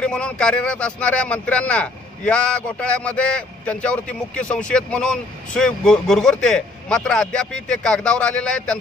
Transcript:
म्हणून कार्यरत असणाऱ्या मंत्र्यांना या घोटाळ्यामध्ये त्यांच्यावरती मुख्य संशयित म्हणून सुई गुरगुरते, मात्र अद्यापही ते कागदावर आलेलं आहे.